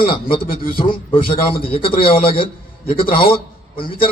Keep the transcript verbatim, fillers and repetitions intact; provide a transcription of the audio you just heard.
मतभेद विसरून भविष्यकाळामध्ये एकत्र यावं लागेल. एकत्र आहोत पण विचार.